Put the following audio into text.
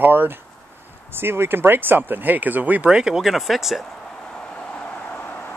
Hard. See if we can break something. Hey, because if we break it, we're going to fix it.